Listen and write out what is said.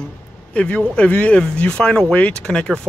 If you find a way to connect your phone.